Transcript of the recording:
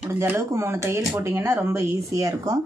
முடிஞ்ச அளவுக்கு 3 தையல் போட்டிங்கன்னா ரொம்ப ஈஸியாக இருக்கும்.